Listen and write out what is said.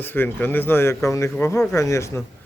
Свинка. Не знаю, яка в них вага, звісно.